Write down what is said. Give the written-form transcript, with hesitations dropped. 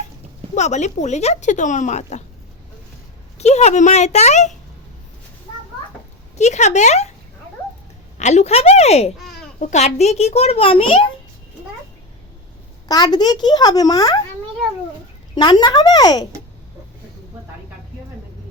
বাবালে পড়ে যাচ্ছে তো আমার মাথা। কি হবে মা এটাই? কি খাবে? আলু খাবে? ও কাঠ দিয়ে কি করব আমি? কাঠ দিয়ে কি হবে মা? রান্না হবে?